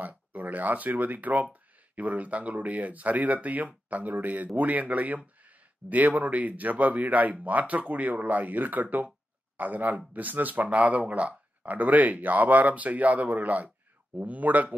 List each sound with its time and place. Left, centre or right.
0.1 s speech: right